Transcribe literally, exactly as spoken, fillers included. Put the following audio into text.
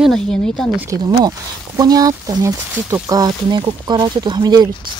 竜のひげ抜いたんですけども、ここにあったね、土とか、あとね、ここからちょっとはみ出る土。